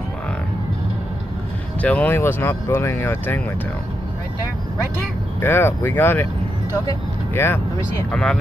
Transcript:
Come on. The only was not building your thing with you. Right there. Right there. Yeah, we got it. Token? Yeah. Let me see it. I'm having.